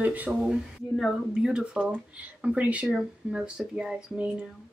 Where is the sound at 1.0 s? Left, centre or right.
Centre.